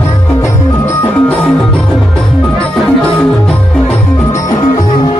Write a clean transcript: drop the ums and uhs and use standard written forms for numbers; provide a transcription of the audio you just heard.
(no speech)